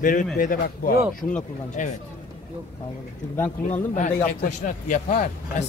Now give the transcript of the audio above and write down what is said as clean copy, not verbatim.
Berut Bey'de bak bu Yok. abi. Şununla kullanacağız. Evet. Yok. Anladım. Çünkü ben kullandım, ben de yaptım. Tek başına yapar.